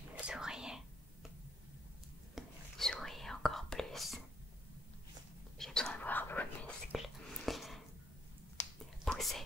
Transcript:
Souriez. Souriez encore plus. J'ai besoin de voir vos muscles. Poussez.